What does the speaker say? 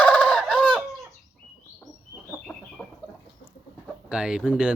ไก่เพิ่งเดิน